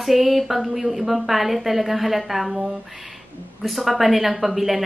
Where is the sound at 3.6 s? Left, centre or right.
Centre.